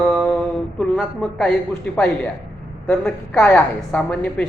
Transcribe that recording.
तुलनात्मक काही गोष्टी पाहिल्या तर नक्की काय आहे सामान्य?